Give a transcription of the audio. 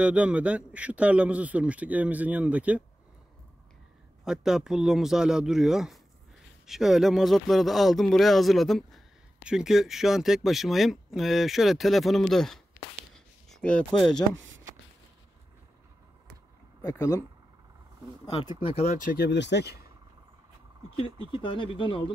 Dönmeden şu tarlamızı sürmüştük evimizin yanındaki. Hatta pulluğumuz hala duruyor. Şöyle mazotları da aldım, buraya hazırladım. Çünkü şu an tek başımayım. Şöyle telefonumu da şuraya koyacağım. Bakalım artık ne kadar çekebilirsek. İki tane bidon aldım.